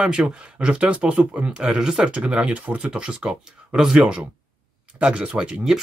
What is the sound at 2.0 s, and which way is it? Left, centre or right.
Speech, right.